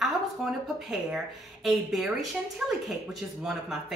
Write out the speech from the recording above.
I was going to prepare a berry chantilly cake, which is one of my